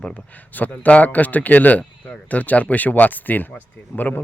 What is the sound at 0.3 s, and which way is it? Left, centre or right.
Speech, left.